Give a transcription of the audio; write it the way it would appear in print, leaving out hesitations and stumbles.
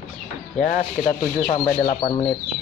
Ya, sekitar 7-8 menit.